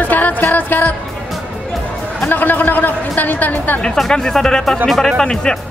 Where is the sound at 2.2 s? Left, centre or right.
Left.